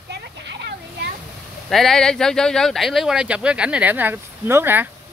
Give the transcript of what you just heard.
Đây đây đây, sư sư sư đẩy Lý qua đây chụp cái cảnh này đẹp nè, nước nè.